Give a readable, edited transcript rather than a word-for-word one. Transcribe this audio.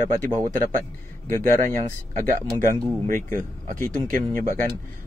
Dapati bahawa terdapat gegaran yang agak mengganggu mereka. Okey, itu mungkin menyebabkan.